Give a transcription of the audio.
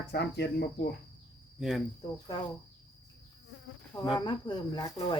37บ่ปู แม่น ตัวเก่าเพราะว่ามาเพิ่มหลักร้อย